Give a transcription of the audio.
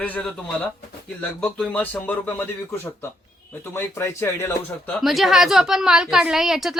देतो तुम्हाला की लगभग तुम्ही माल 100 रुपयामध्ये विकू शकता. म्हणजे तुम्ही एक प्राइसची आयडिया लावू शकता. म्हणजे हा जो आपण माल काढलाय याच्यातला.